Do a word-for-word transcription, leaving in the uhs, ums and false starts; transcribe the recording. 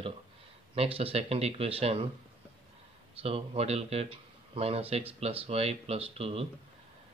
Next, the second equation. So what you'll get? Minus x plus y plus two.